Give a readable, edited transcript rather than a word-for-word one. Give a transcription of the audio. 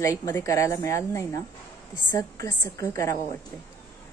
लाईफमध्ये करायला मिळालं नाही ना, ते सगळं सगळं करावं वाटतंय.